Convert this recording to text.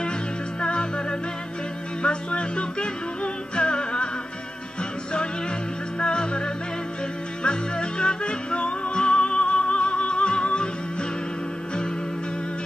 Que yo estaba realmente más suelto que nunca. Y soñé que yo estaba realmente más cerca de vos.